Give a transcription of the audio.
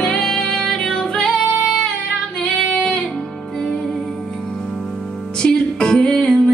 Bene o veramente, circheme.